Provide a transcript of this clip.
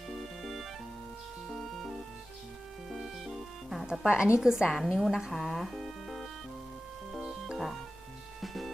ต่อไปอันนี้คือ 3 นิ้วนะคะ ค่ะ